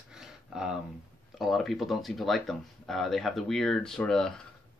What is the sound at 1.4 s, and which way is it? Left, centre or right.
Speech, centre.